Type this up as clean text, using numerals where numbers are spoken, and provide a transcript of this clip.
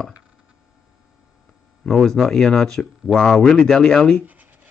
No, it's not Iheanacho. Wow, really, Dele Alli?